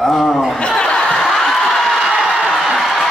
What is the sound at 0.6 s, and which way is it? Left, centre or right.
Chuckle, left.